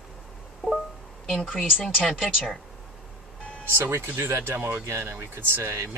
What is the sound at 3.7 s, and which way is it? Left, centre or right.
Speech, right.